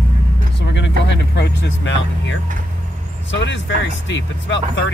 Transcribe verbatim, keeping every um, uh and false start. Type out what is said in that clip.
So we're gonna go ahead and approach this mountain here. So it is very steep. It's about thirty.